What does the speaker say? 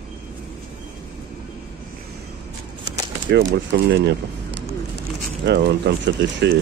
Все, больше у меня нету. А, вон там что-то еще есть.